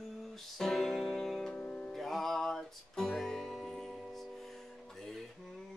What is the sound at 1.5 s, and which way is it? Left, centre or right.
Music, left.